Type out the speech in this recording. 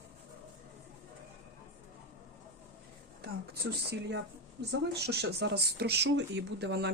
Так, цю сіль я залишу, зараз струшу, і буде вона.